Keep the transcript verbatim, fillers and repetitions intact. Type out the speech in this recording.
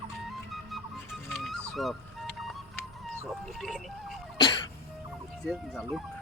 চব চব গোটেইখিনি দেখিছে জালুক।